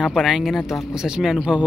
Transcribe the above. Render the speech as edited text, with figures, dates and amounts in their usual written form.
यहाँ पर आएंगे ना तो आपको सच में अनुभव।